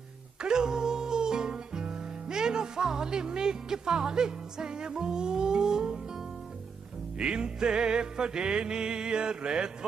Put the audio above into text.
Klor, det är nog farlig, mycket farlig, säger mor. Inte för det ni är rädd.